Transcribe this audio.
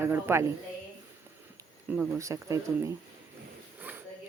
पाली बघू शकताय तुम्ही.